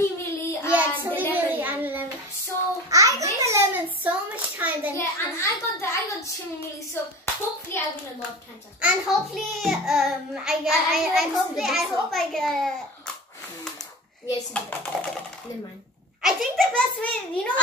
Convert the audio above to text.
Milli and Yeah, chili milli and lemon. So I got the lemon so much time then. Yeah, and I got the chili milli. So hopefully I win a lot of times. And hopefully, I hope I get. Yes, never mind. I think the best way, you know.